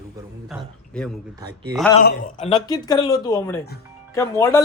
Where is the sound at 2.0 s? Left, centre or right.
Left.